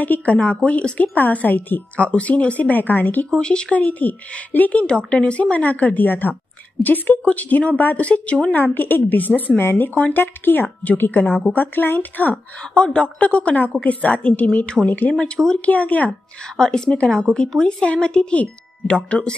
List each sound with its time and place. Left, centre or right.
0.0 s a woman's voice: left
2.0 s speech: left
3.3 s a woman's voice: centre
3.7 s speech: left
4.8 s a woman's voice: left
8.7 s speech: left
9.6 s speech: left
9.9 s speech: left
12.7 s a woman's voice: left
15.1 s a woman's voice: centre
15.6 s speech: left
16.5 s a woman's voice: centre